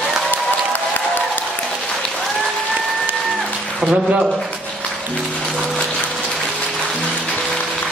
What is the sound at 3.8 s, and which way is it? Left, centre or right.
Speech, right.